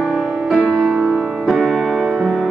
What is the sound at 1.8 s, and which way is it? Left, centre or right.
Music, centre.